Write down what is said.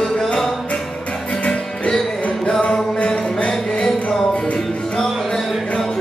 Gun. Big and dumb and the man can't come, but he's the stronger than the country.